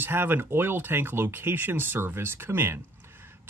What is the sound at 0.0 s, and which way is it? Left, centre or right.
Speech, right.